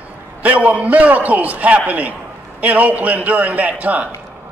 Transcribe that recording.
There were miracles happening in Oakland during that time.